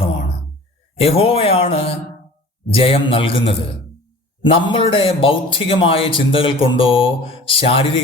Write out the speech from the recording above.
യഹോവയാണ് ജയം നൽകുന്നത്. നമ്മളുടെ ബൗദ്ധികമായ ചിന്തകൾ കൊണ്ടോ ശാരീരിക